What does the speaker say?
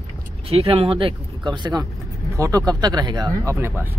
ठीक है महोदय, कम से कम फोटो कब तक रहेगा अपने पास?